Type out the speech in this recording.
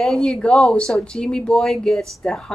There you go. So Jimmy Boy gets the